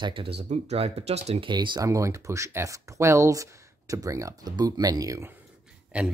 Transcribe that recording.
Detected as a boot drive, but just in case, I'm going to push F12 to bring up the boot menu. And